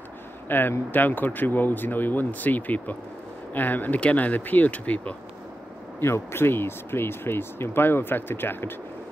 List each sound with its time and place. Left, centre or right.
0.5 s speech: left
5.9 s speech: left